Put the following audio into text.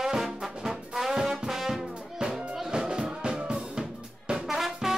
(no speech)